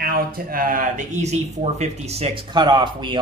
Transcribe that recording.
Out the EZ456 cutoff wheel.